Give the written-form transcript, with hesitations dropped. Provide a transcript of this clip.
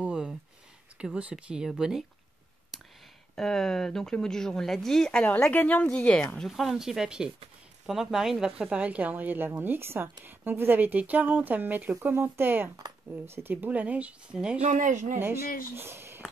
Ce que vaut ce petit bonnet. Donc le mot du jour, on l'a dit. Alors la gagnante d'hier, je prends mon petit papier. Pendant que Marine va préparer le calendrier de l'Avent Nix. Donc vous avez été 40 à me mettre le commentaire. C'était boule à neige? C'était neige? Non, neige, neige. Neige.